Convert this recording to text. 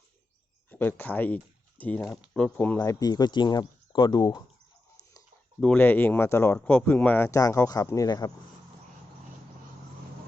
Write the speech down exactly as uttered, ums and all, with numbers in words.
เปิดขายอีกทีนะครับ รถผมหลายปีก็จริงครับ ก็ดู ดูแลเองมาตลอดก็เพิ่งมาจ้างเขาขับนี่แหละครับ